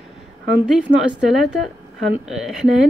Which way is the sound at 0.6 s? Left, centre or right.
Centre.